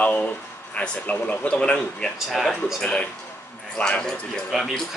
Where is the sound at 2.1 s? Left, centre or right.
Centre.